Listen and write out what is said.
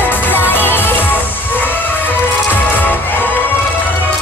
ない。